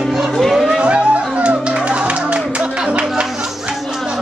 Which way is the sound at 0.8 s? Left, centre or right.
Right.